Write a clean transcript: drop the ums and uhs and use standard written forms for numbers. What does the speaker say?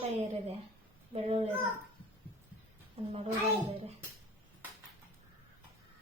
ಏರಿದೆ ಬೆಳ್ಳುಳ್ಳಿ. ನನ್ನ ಮಗಳು ಬಂದಿದ್ದಾರೆ.